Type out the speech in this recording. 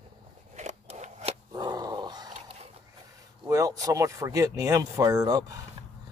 Oh. Well, so much for getting the M fired up.